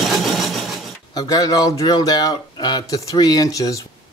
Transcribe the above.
I've got it all drilled out to 3 inches.